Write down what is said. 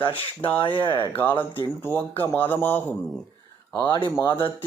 தட்சிணாய காலத்தின் துவக்க மாதமாகும். ஆடி மாதத்தில்.